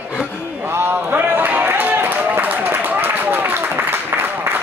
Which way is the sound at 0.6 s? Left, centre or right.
Right.